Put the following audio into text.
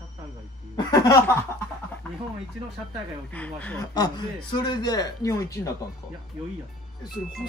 ャッター街っていう日本一のシャッター街を決めましょうっていうので。それで日本一になったんですか？いや、4位やった。それ。